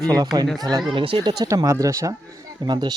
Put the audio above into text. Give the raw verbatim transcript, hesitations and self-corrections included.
ফলাফল খেলা চলে গেছে। এটা হচ্ছে একটা মাদ্রাসা। এই মাদ্রাসা।